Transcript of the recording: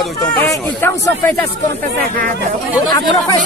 Então o senhor fez as contas erradas. A professora.